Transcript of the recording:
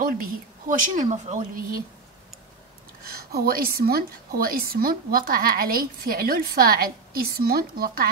به. هو شنو المفعول به؟ هو اسم وقع عليه فعل الفاعل، اسم وقع.